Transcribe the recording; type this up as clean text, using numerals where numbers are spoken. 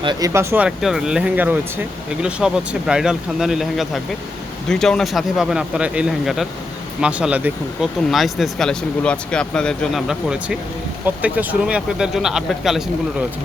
এ পাশেও আরেকটা লেহেঙ্গা রয়েছে, এগুলো সব হচ্ছে ব্রাইডাল খানদানি লেহেঙ্গা থাকবে। দুইটা ওনার সাথে পাবেন আপনারা এই লেহেঙ্গাটার। মাশাআল্লাহ, দেখুন কত নাইস নাইস কালেকশনগুলো আজকে আপনাদের জন্য আমরা করেছি। প্রত্যেকটা শোরুমে আপনাদের জন্য আপডেট কালেকশনগুলো রয়েছে।